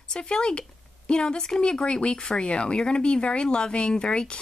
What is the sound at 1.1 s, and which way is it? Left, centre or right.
Speech, left.